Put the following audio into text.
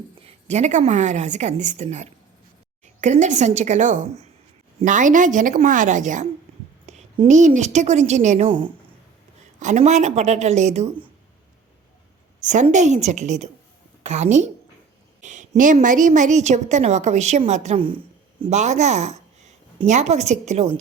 జనక మహారాజుకి అందిస్తున్నారు. క్రిందటి సంచికలో, నాయనా జనక మహారాజా, నీ నిష్ఠ గురించి నేను అనుమానపడటలేదు, సందేహించట్లేదు. కానీ నేను మరీ మరీ చెబుతున్న ఒక విషయం మాత్రం బాగా జ్ఞాపక శక్తిలో ఉంచు.